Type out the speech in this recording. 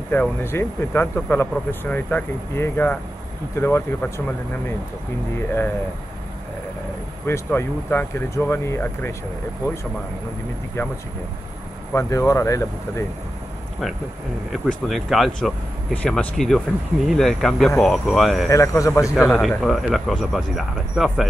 È un esempio intanto per la professionalità che impiega tutte le volte che facciamo allenamento, quindi questo aiuta anche le giovani a crescere e poi insomma non dimentichiamoci che quando è ora lei la butta dentro. E questo nel calcio, che sia maschile o femminile, cambia poco. È la cosa basilare. È la cosa basilare. Perfetto.